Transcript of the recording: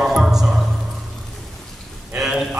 Our hearts are. And